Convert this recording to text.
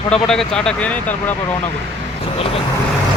ফটাফট আগে চাটা খেয়ে নিই, তারপরে আবার রওনা করি।